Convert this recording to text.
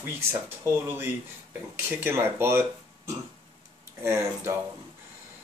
Weeks have totally been kicking my butt, and